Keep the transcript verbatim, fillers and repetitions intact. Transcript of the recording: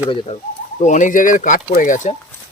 যেতে হবে। তো অনেক জায়গায় কাঠ পড়ে গেছে।